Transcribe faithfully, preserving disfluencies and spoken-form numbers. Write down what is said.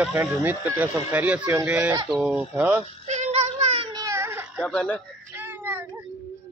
Friends, उम्मीद करते हैं सब खैरियत से होंगे। तो हाँ, क्या पहने?